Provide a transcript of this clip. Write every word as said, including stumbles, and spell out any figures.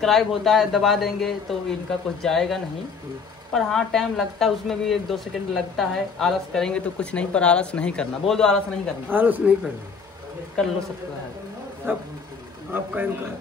Subscribe होता है, दबा देंगे तो इनका कुछ जाएगा नहीं। पर हाँ टाइम लगता है, उसमें भी एक दो सेकंड लगता है। आलस करेंगे तो कुछ नहीं, पर आलस नहीं करना। बोल दो आलस नहीं करना। आलस नहीं करना। कर लो सबका है सब आपका इनका।